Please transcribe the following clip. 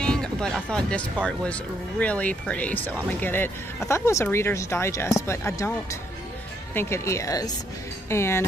But I thought this part was really pretty, so I'm gonna get it. I thought it was a Reader's Digest, but I don't think it is. And